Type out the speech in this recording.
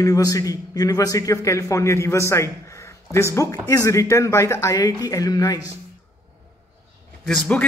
University, University of California, Riverside. This book is written by the IIT alumni. This book